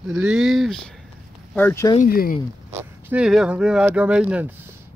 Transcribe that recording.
The leaves are changing. Steve here from Greenway Outdoor Maintenance.